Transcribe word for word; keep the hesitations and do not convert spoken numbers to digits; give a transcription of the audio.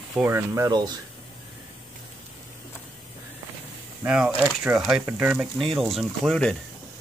Foreign metals. Now extra hypodermic needles included.